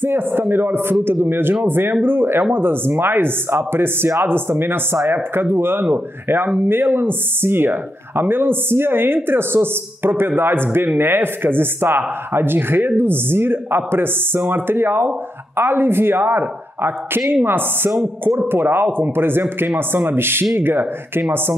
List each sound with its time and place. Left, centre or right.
0.0 s speech: right